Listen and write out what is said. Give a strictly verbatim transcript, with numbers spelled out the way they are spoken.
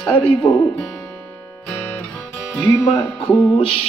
りを今こう。